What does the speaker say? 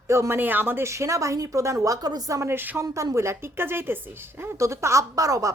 মানে আমাদের সেনাবাহিনীর প্রধান ওয়াকারুজ্জামানের সন্তান বইলা টিক্কা যাইতেছিস। হ্যাঁ, তোদের তো আব্বার অভাব।